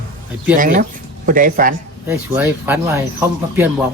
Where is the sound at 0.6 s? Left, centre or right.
Right.